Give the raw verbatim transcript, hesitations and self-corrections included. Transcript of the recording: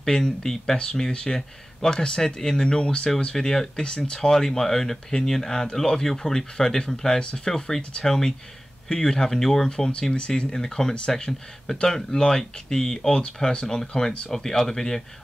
Been the best for me this year. Like I said in the normal silvers video, this is entirely my own opinion, and a lot of you will probably prefer different players, so feel free to tell me who you would have in your informed team this season in the comments section, but don't like the odd person on the comments of the other video.